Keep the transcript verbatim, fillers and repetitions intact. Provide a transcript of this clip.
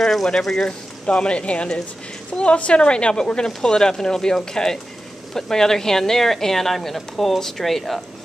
Whatever your dominant hand is. It's a little off center right now, but we're gonna pull it up and it'll be okay. Put my other hand there, and I'm gonna pull straight up.